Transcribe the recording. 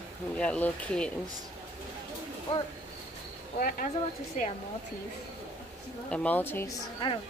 We got little kittens. Or I was about to say a Maltese. A Maltese? I don't.